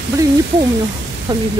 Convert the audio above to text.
Блин, не помню фамилию.